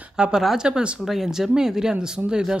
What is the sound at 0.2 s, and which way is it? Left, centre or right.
Speech, right.